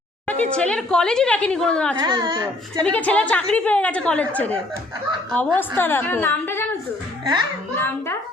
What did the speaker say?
কি ছেলের কলেজই দেখেনি কোনোদিন আজ পর্যন্ত। এদিকে ছেলে চাকরি পেয়ে গেছে কলেজ ছেড়ে, অবস্থা দেখো। নামটা জানো তো? হ্যাঁ। নামটা?